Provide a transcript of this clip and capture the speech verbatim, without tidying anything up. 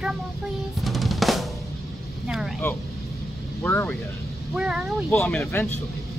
Drum roll, please. Never mind. Oh, where are we headed? Where are we? Well, I mean, eventually.